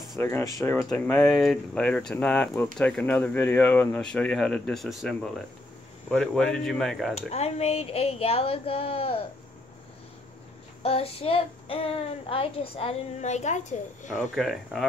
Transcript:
They're going to show you what they made. Later tonight, we'll take another video and they'll show you how to disassemble it. What did you make, Isaac? I made a Galaga ship, and I just added my guy to it. Okay. All